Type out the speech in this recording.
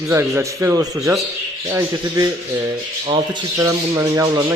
Güzel güzel çiftler oluşturacağız. Ve en kötü bir 6 çift falan bunların yavrularına.